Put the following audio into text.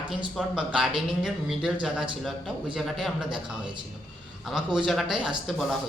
Parking spot বা গার্ডেনিংয়ের middle জায়গা ছিল একটা, ওই জায়গাটায় আমরা দেখা হয়েছিল। আমাকে ওই জায়গাটায় আসতে বলা হয়েছিল।